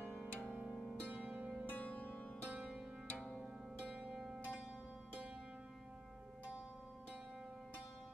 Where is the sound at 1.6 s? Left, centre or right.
Left.